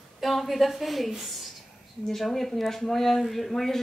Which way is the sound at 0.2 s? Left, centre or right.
Centre.